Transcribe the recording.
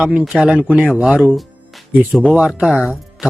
ప్రారంభించాలనుకునే వారు ఈ శుభవార్త.